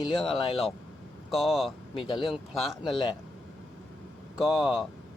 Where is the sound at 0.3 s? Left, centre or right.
Left.